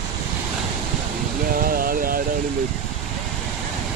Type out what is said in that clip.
என்ன ஆள் 1000 வரும்.